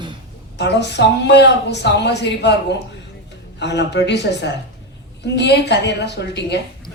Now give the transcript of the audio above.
படம் செம்மையாக இருக்கும், செம்ம சிரிப்பாக இருக்கும். ஆனால் ப்ரொடியூசர் சார், இங்கேயே கதையெல்லாம் சொல்லிட்டீங்க.